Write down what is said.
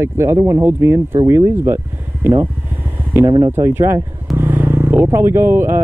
The other one holds me in for wheelies, but you know, you never know till you try. But we'll probably go